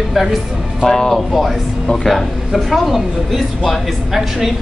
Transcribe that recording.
Very, very low voice. Okay. Yeah. The problem with this one is actually.